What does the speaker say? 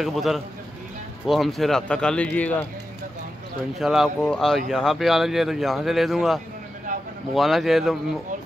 कबूतर वो हमसे राब्ता कर लीजिएगा, तो इंशाल्लाह आपको यहाँ पे आना चाहिए तो यहाँ से ले दूँगा, मंगवाना चाहिए तो।